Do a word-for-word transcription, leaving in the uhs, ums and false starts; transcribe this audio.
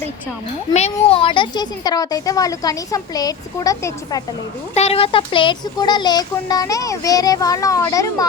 ఇచ్చాము. మేము ఆర్డర్ చేసిన తర్వాత అయితే వాళ్ళు కనీసం ప్లేట్స్ కూడా తెచ్చి పెట్టలేదు. తర్వాత ప్లేట్స్ కూడా లేకుండానే వేరే వాళ్ళ ఆర్డర్ మా.